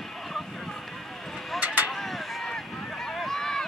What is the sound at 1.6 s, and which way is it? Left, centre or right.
Vehicle, right.